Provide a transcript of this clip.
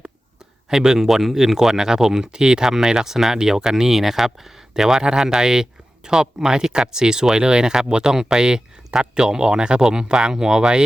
ให้เบิ่งบนอื่นก่อนนะครับผมที่ทำในลักษณะเดียวกันนี่นะครับ แต่ว่าถ้าท่านใดชอบไม้ที่กัดสีสวยเลยนะครับบ่ต้องไปตัดจอมออกนะครับผมวางหัวไว้